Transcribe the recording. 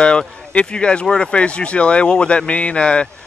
If you guys were to face UCLA, what would that mean?